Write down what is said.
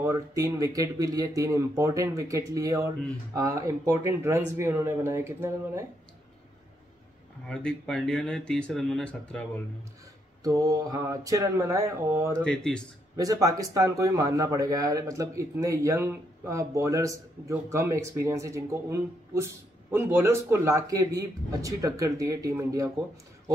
और 3 विकेट भी लिए, 3 इंपॉर्टेंट विकेट लिए और इम्पोर्टेंट रन्स भी उन्होंने बनाए। कितने रन बनाए? हार्दिक पांड्या ने 30 रन बनाए 17 बॉल में। तो हाँ, अच्छे रन बनाए। और 33। वैसे पाकिस्तान को भी मानना पड़ेगा यार, मतलब इतने यंग बॉलर्स जो कम एक्सपीरियंस है जिनको उन बॉलर्स को लाके भी अच्छी टक्कर दी है टीम इंडिया को।